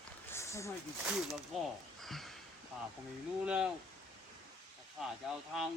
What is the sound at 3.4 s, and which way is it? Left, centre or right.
Speech, centre.